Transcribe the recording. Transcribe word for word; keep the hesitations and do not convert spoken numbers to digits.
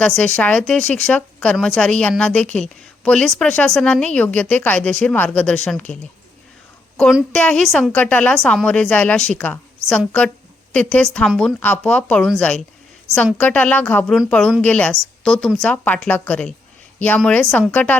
तसेच शाळेतील शिक्षक, कर्मचारी यांना देखील पोलीस प्रशासनाने योग्य ते कायदेशीर मार्गदर्शन केले. कोणत्याही संकटाला सामोरे जायला शिका. संकट तिथेच थांबून आपोआप पळून जाईल. संकटाला घाबरून पळून गेल्यास तो तुमचा पाठलाग करेल. यामुळे संकटाला.